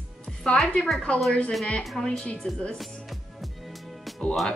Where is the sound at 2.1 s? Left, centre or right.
Left.